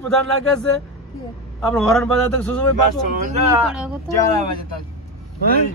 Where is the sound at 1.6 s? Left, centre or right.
Centre.